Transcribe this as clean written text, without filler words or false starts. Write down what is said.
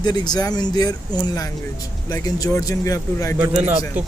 Their exam in their own language. Like in Georgian, we have to write. But then आप तो।